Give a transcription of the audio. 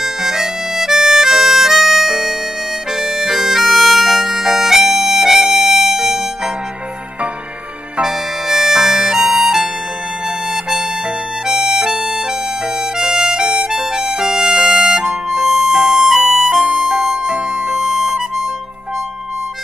(no speech)